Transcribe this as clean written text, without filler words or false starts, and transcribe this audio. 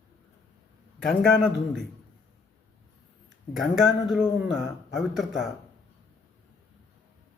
గంగానది ఉంది. గంగానదిలో ఉన్న పవిత్రత.